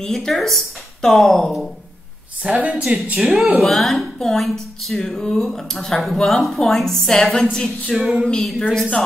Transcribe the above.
Meters tall. 72? 1.2, I'm sorry, 1.72 meters tall.